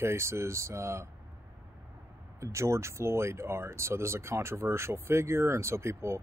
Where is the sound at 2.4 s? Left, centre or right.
Right.